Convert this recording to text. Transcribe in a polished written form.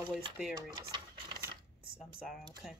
Always stir it. I'm sorry, I'm cutting.